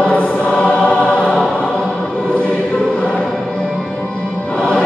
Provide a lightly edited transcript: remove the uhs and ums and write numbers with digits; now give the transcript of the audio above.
Bersama puji Tuhan.